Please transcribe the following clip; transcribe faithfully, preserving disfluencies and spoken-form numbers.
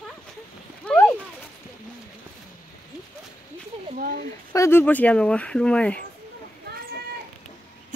कति दूर पर्छ हम लोग रूम है।